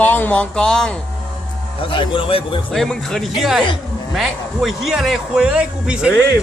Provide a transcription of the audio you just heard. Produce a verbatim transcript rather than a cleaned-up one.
ล้องมองกล้อง แล้วถ่ายกูนะเว้ยกูเป็น เฮ้ยมึงเขินเฮียแม็กคุยเฮียอะไรคุยเอ้ยกู present เฮ้ย